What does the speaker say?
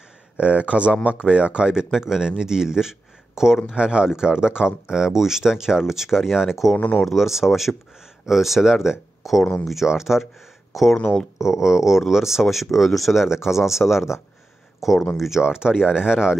Kazanmak veya kaybetmek önemli değildir. Khorne her halükarda bu işten karlı çıkar. Yani Khorne'un orduları savaşıp ölseler de Khorne'un gücü artar. Khorne orduları savaşıp öldürseler de kazansalar da Khorne'un gücü artar. Yani her halükarda.